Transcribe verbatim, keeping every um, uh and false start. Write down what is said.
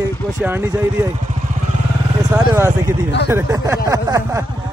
कुछ आनी चाहिए, ये सारे वास्ते की।